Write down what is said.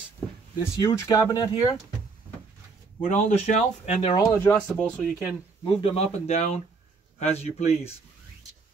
This huge cabinet here with all the shelf, and they're all adjustable so you can move them up and down as you please.